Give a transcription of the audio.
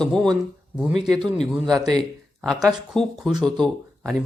तमोवन भूमी तेथून निघून जाते. आकाश खूप खुश होतो आणि.